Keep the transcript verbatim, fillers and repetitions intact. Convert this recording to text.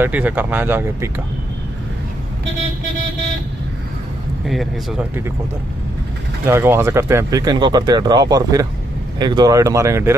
Society से करना है जाके पिक। ये रही सोसाइटी, देखो उधर जाके वहाँ से करते हैं पिक, इनको करते हैं ड्रॉप और फिर एक दो राइड मारेंगे डेरा।